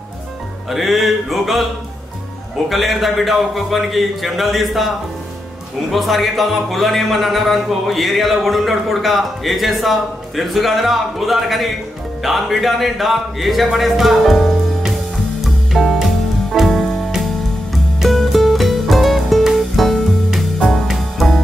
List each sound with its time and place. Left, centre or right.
0.7 s speech: centre
2.7 s speech: centre
15.4 s music: centre
18.1 s music: centre